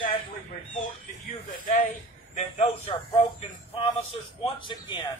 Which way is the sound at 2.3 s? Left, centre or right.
Left.